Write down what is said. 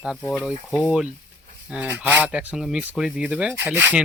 তারপর ওই খোল, ভাত একসঙ্গে মিক্স করে দিয়ে দেবে, তাহলে খেয়ে।